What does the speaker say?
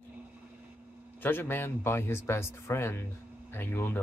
Judge a man by his best friend, and you will know.